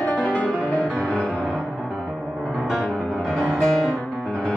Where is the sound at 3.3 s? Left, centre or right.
Centre.